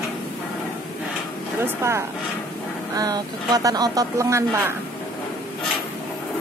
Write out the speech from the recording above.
Terus Pak, kekuatan otot lengan Pak.